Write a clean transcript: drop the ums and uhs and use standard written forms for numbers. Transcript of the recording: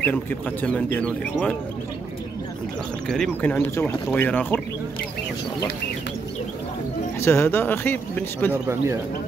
درهم كيبقى الثمن ديالو الاخوان عند الأخ الكريم. وكاين عنده حتى واحد الطوير آخر ما شاء الله. حتى هذا أخي بالنسبة 400.